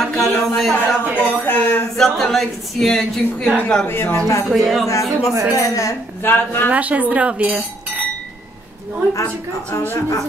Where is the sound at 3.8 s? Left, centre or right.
Left.